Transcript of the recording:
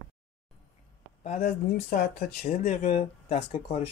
بعد از نیم ساعت تا 40 دقیقه دستگاه کارش.